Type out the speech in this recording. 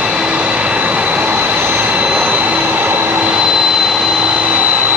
(no speech)